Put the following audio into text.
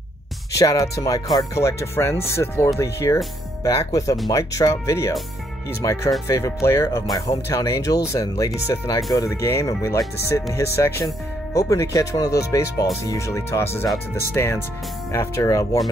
Shout out to my card collector friends, Sith Lordly here, back with a Mike Trout video. He's my current favorite player of my hometown Angels, and Lady Sith and I go to the game, and we like to sit in his section, hoping to catch one of those baseballs he usually tosses out to the stands after warming